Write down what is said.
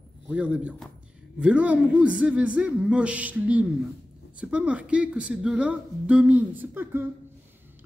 Regardez bien. Velo amrou zeveze moshlim. C'est pas marqué que ces deux-là dominent. C'est pas que.